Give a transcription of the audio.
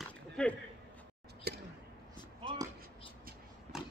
오케이.